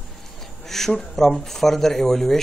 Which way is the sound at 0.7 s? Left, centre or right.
Centre.